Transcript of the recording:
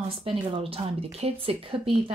Spending a lot of time with your kids. It could be